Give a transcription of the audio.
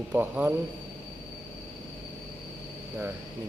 Pohon. Nah, ini.